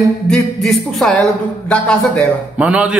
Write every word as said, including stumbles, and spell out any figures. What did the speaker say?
De, de expulsar ela do, da casa dela. Mas não adianta.